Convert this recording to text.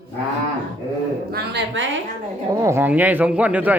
นั่น เออ นั่งได้ไป โอ้ ห้องใหญ่สมควรอยู่ตัว